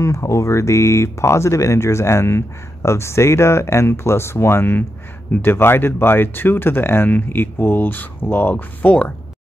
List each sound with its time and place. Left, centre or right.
0.0 s speech: left